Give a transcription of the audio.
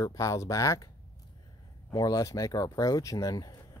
Dirt piles back, more or less make our approach, and then